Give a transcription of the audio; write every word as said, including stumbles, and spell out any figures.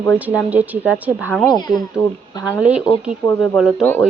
বলছিলাম যে ঠিক আছে ভাঙো, কিন্তু ভাঙলেই ও কি করবে বলো তো, ওই।